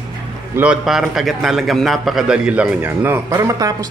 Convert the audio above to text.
Lord, parang kagat na langgam, napakadali lang niyan, no? Para matapos.